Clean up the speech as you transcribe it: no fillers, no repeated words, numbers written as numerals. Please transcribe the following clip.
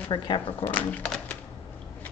For Capricorn.